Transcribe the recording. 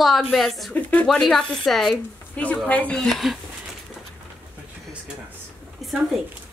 Vlogmas. What do you have to say? Here's your present. What did you guys get us? Something.